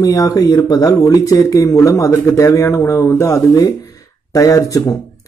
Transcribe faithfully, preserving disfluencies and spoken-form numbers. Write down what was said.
இருப்பதால் ஒளிச்சேர்க்கை மூலம் அதற்கு தேவையான உணவை வந்து அதுவே தயாரிச்சுக்கும்.